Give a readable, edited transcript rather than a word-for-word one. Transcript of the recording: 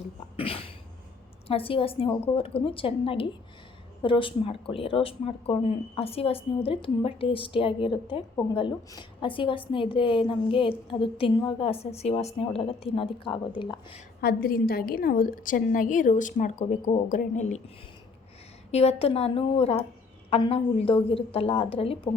ಸ್ವಲ್ಪ ಹಸಿ ವಾಸನೆ ಹೋಗೋವರೆಗೂ ಚೆನ್ನಾಗಿ ರೋಸ್ಟ್ ಮಾಡ್ಕೊಳ್ಳಿ. ರೋಸ್ಟ್ ಮಾಡ್ಕೊಂಡು ಹಸಿ ವಾಸನೆ ಹೋದರೆ ತುಂಬ ಟೇಸ್ಟಿಯಾಗಿರುತ್ತೆ ಪೊಂಗಲ್ಲು. ಹಸಿ ವಾಸನೆ ಇದ್ದರೆ ನಮಗೆ ಅದು ತಿನ್ನುವಾಗ ಹಸಿ ಹಸಿ ವಾಸನೆ ಹೊಡೆದಾಗ ತಿನ್ನೋದಕ್ಕಾಗೋದಿಲ್ಲ. ಅದರಿಂದಾಗಿ ನಾವು ಚೆನ್ನಾಗಿ ರೋಸ್ಟ್ ಮಾಡ್ಕೋಬೇಕು ಒಗ್ಗರಣೆಯಲ್ಲಿ. ಇವತ್ತು ನಾನು ಅನ್ನ ಉಳಿದೋಗಿರುತ್ತಲ್ಲ, ಅದರಲ್ಲಿ.